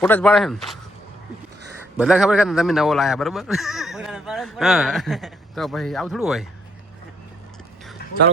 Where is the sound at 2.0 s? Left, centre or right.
Centre.